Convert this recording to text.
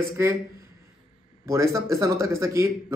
Es que por esta nota que está aquí,